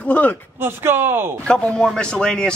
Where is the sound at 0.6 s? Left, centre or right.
Right.